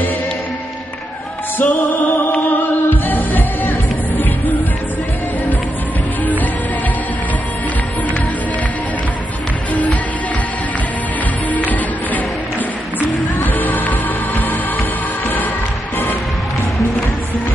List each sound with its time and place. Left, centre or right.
1.6 s music: left
11.5 s music: left
13.4 s music: left